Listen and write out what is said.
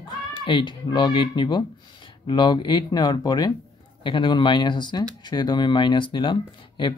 8, log 8 নিব। Log 8 নেওয়ার পরে এখানে দেখুন মাইনাস আছে, সেহেতু আমি মাইনাস নিলাম। এ।